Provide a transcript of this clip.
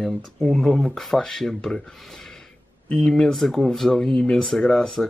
Um nome que faz sempre imensa confusão e imensa graça.